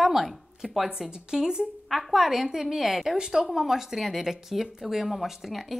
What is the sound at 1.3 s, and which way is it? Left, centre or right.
Speech, centre.